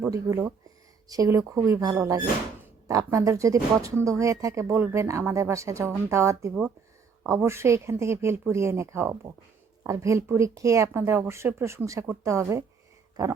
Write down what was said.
পুরিগুলো, সেগুলো খুবই ভালো লাগে। তা আপনাদের যদি পছন্দ হয়ে থাকে বলবেন, আমাদের বাসায় যখন দাওয়াত দিব অবশ্যই এখান থেকে ভেলপুরি এনে খাওয়াবো। আর ভেলপুরি খেয়ে আপনাদের অবশ্যই প্রশংসা করতে হবে, কারণ।